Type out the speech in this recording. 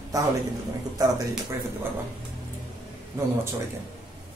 তাহলে কিন্তু তুমি খুব তাড়াতাড়ি এটা করে ফেলতে পারবা। ধন্যবাদ সবাইকে।